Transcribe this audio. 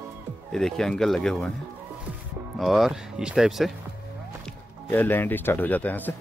ये देखिए एंगल लगे हुए हैं और इस टाइप से यह लैंड स्टार्ट हो जाता है यहाँ से।